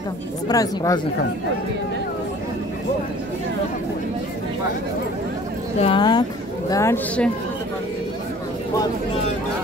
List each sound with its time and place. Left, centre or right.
0.5 s speech: centre
5.8 s speech: left